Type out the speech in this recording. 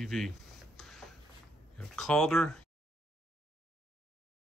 You have Calder.